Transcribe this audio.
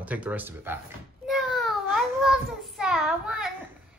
I'll take the rest of it back. No, I love this set. I want.